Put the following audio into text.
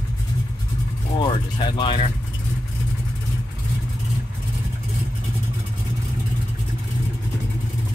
Gorgeous headliner.